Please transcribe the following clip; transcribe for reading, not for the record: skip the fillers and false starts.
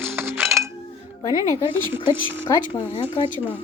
Bana ne kardeşim, kaçma ya, kaçma.